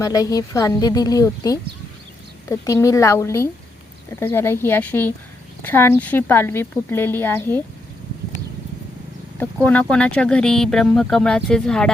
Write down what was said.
मला ही फांदी दिली होती, तर ती मी लावली. आता त्याला ही अशी छानशी पालवी फुटलेली आहे. तर कोणाकोणाच्या घरी ब्रह्मकमळाचे झाड.